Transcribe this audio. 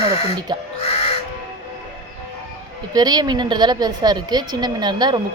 குண்டிக்காய். பெரிய மீனுன்றதால பெருசாக இருக்குது, சின்ன மீனாக இருந்தால் ரொம்ப.